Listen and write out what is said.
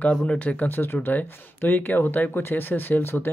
Carbonate से consist होता है। तो ये क्या होता है, कुछ ऐसे सेल्स होते हैं।